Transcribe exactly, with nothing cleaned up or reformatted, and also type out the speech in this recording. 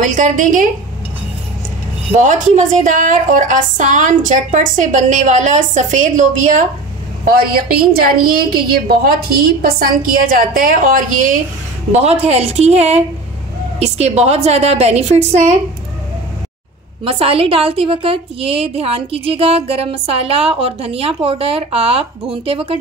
कर देंगे। बहुत ही मज़ेदार और आसान झटपट से बनने वाला सफ़ेद लोबिया, और यकीन जानिए कि ये बहुत ही पसंद किया जाता है और ये बहुत हेल्थी है, इसके बहुत ज़्यादा बेनिफिट्स हैं। मसाले डालते वक्त ये ध्यान कीजिएगा, गरम मसाला और धनिया पाउडर आप भूनते वक्त।